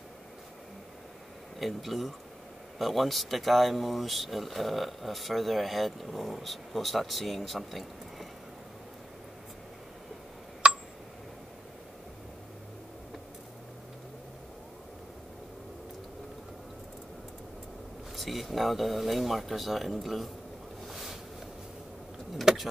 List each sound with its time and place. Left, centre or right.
1.6 s speech: centre
10.6 s a sound: right
18.1 s speech: centre
20.8 s boat: centre
22.5 s vehicle: centre